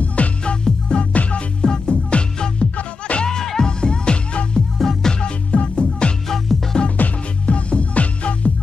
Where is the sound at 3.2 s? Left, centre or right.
Centre.